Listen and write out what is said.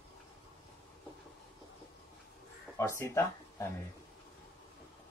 और सीता फैमिली।